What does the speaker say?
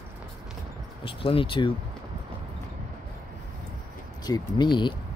There's plenty to keep me